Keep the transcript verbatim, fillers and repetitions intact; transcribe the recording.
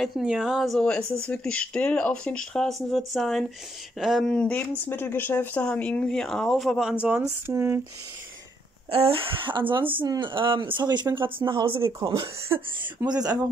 Ja, so es ist wirklich still auf den Straßen wird sein. Ähm, Lebensmittelgeschäfte haben irgendwie auf, aber ansonsten, äh, ansonsten, ähm, sorry, ich bin gerade nach Hause gekommen. Muss jetzt einfach